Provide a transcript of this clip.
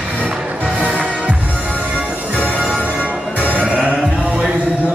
And now, ladies and gentlemen.